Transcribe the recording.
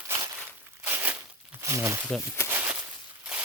น้ำก็